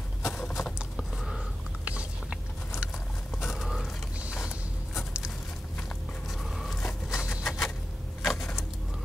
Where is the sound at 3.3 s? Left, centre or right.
Centre.